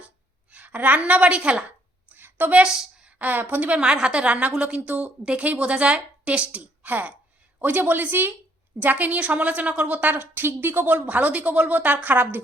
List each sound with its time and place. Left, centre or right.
0.5 s a woman's voice: right
2.0 s a sound: right
2.5 s a woman's voice: right